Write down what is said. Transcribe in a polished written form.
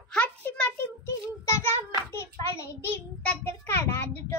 হাট্টিমা team team তারা মাঠে পাড়ে ডিম, তাদের কাড়া দুটো।